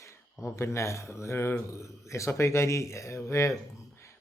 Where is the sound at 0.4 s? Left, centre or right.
Left.